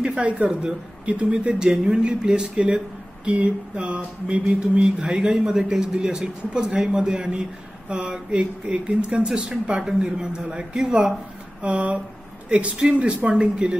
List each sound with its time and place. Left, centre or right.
0.0 s speech: right
0.5 s a sound: centre
11.6 s speech: right